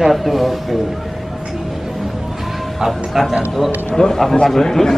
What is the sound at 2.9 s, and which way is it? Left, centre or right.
Speech, centre.